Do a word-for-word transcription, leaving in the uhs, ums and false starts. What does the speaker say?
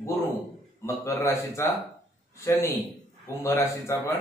गुरु, मकर राशीचा शनी, कुंभ राशीचा पण.